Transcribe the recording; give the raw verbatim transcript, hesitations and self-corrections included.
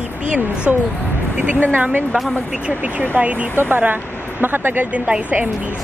eighteen. So, titignan namin, baka mag-picture-picture tayo dito para makatagal din tayo sa M B C.